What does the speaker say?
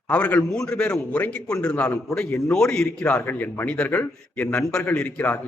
அவர்கள் மூன்று பேரும் உறங்கிக் கொண்டிருந்தாலும் கூட என்னோடு இருக்கிறார்கள், என் மனிதர்கள், என் நண்பர்கள் இருக்கிறார்கள்.